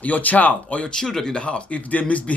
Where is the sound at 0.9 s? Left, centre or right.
Centre.